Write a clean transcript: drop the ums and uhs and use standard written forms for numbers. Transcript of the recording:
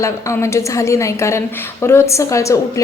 म्हणजे झाली नाही, कारण रोज सकाळचं उठले.